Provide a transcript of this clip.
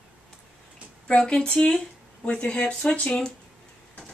Broken T with your hip switching.